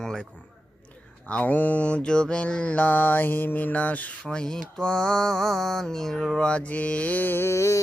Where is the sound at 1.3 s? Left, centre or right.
Left.